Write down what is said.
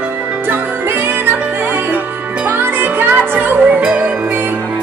Don't mean a thing if I got you with me.